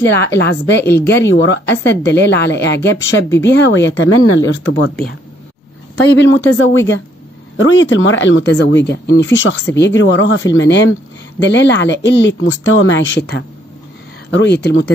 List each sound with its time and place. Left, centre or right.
0.1 s speech: left
6.4 s speech: left